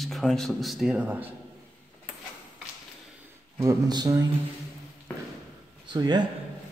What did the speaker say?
Christ, look at the state of that. Workman sign. So yeah.